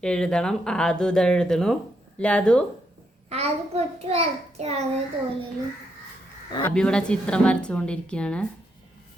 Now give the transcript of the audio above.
എഴുതണം. ആദു ഇതെഴുതണു. ലാദു. അത് കുട്ടി വരച്ചാണ് തോന്നുന്നു. അബി ഇവിടെ ചിത്രം വരച്ചുകൊണ്ടിരിക്കുകയാണ്.